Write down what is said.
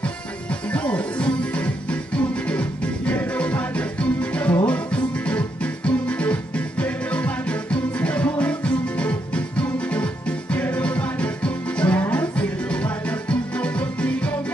Quarters. Quarters. Step point. Jazz.